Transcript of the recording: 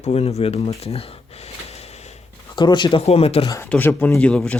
Повинен видумати. Коротше, тахометр, то вже понеділок вже.